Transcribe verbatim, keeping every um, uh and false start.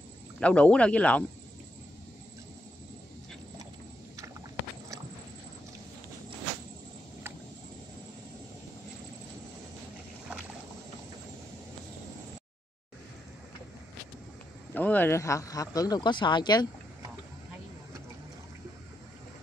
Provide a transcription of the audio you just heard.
Đâu đủ đâu chứ lộn. Đúng rồi, họ, họ tưởng đâu có sò chứ.